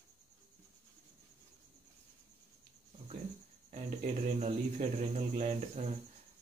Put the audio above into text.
Okay, and adrenal, if adrenal gland